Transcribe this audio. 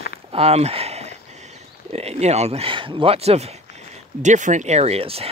You know, lots of different areas.